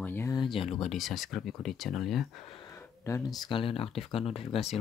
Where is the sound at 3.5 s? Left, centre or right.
Left.